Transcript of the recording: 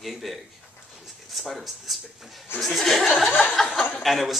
Yay big. The spider was this big. It was this big. And it was